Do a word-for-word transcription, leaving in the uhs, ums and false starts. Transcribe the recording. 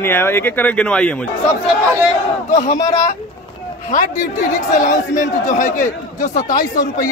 नहीं आया, एक एक करके गिनवाइए मुझे। सबसे पहले तो हमारा hard duty risk अलाउंसमेंट जो है कि जो सत्ताईस सौ रुपये।